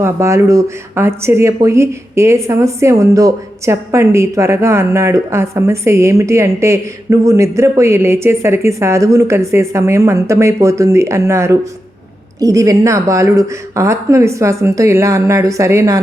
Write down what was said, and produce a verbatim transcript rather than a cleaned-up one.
ఆ బాలుడు ఆశ్చర్యపోయి, ఏ సమస్య ఉందో చెప్పండి త్వరగా అన్నాడు. ఆ సమస్య ఏమిటి అంటే, నువ్వు నిద్రపోయి లేచేసరికి సాధువును కలిసే సమయం అంతమైపోతుంది అన్నారు. ఇది విన్న ఆ బాలుడు ఆత్మవిశ్వాసంతో ఇలా అన్నాడు, సరే నాన్న.